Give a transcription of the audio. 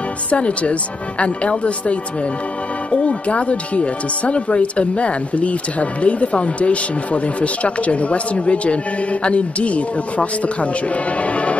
Senators, and elder statesmen, all gathered here to celebrate a man believed to have laid the foundation for the infrastructure in the Western region and indeed across the country.